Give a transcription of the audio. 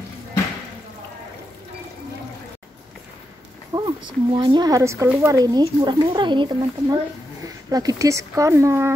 Oh, semuanya harus keluar ini, murah-murah ini teman-teman. Lagi diskon.